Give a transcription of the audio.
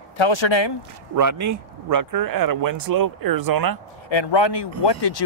Tell us your name. Rodney Rucker out of Winslow, Arizona. And Rodney, what did you